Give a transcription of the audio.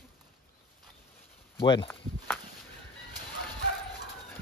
Bueno.